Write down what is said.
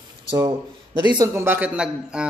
So, the reason kung bakit nag